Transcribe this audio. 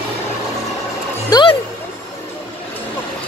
Dun!